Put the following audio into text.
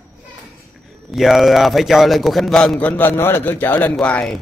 Giờ phải cho lên cô Khánh Vân. Cô Khánh Vân nói là cứ trở lên hoài.